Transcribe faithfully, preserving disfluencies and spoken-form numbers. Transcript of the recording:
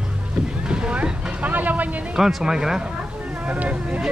Pangalawa niya na. Cons, kumain ka na?